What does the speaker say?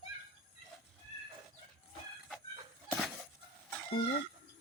Ayan.